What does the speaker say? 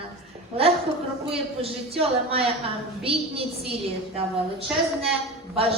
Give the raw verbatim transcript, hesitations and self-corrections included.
Легко крокує по життю, але має амбітні цілі та величезне бажання.